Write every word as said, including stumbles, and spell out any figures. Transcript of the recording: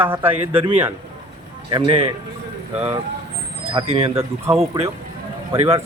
હતા એ દરમિયાન એમને અ, છાતીની અંદર દુખાવો ઉપડ્યો. પરિવાર.